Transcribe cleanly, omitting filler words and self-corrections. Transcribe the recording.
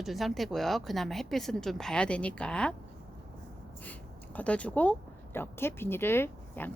상태고요. 그나마 햇빛은 좀 봐야 되니까 걷어주고 이렇게 비닐을 양.